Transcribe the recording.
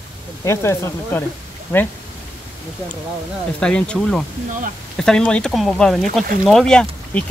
Esto es, suscriptores. ¿Ves? No se han robado nada. Está bien chulo. No va. Está bien bonito como para venir con tu novia y que